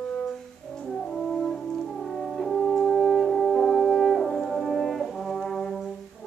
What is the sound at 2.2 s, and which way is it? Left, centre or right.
French horn, centre.